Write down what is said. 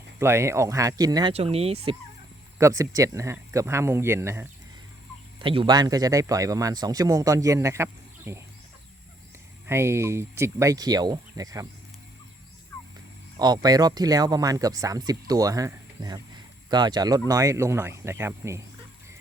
ปล่อยให้ออกหากินนะฮะช่วงนี้10เกือบ17นะฮะเกือบ5โมงเย็นนะฮะ ถ้าอยู่บ้านก็จะได้ปล่อยประมาณ 2 ชั่วโมงตอนเย็นนะครับนี่ ให้จิกใบเขียวนะครับ ออกไปรอบที่แล้วประมาณเกือบ30 ตัวฮะนะครับ ก็จะลดน้อยลงหน่อยนะครับนี่